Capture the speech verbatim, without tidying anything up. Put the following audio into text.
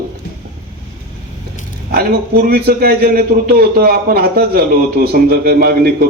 आणि मग पूर्वीचं काय जे नेतृत्व होतं, आपण हातात झालो होतो, समजा काही मागणी करू.